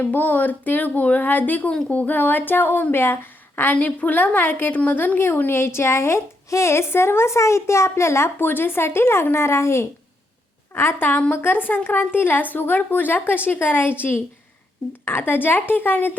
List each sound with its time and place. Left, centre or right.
0.0 s speech: left
15.0 s speech: left